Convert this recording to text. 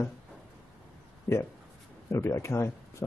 Yeah, it'll be okay.